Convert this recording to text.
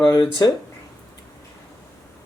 হয়েছে।